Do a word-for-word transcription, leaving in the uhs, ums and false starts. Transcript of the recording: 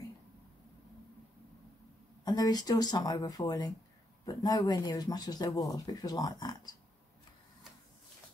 And there is still some overfoiling, but nowhere near as much as there was, which was like that.